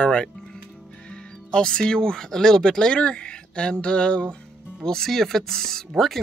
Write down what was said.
All right, I'll see you a little bit later, and we'll see if it's working.